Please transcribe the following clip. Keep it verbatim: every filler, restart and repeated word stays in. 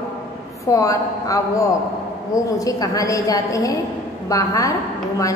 For a walk. वो मुझे कहाँ ले जाते हैं? बाहर घुमाने।